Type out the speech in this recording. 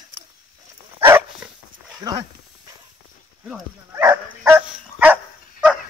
别让开，别让开。